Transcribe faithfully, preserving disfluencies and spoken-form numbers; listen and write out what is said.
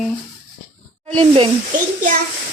Arlene Beng. Thank you.